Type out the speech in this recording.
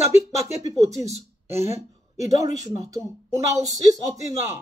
Sabi kpake people things. E don reach una turn. Una go see something now.